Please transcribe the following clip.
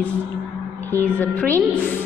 He's a prince.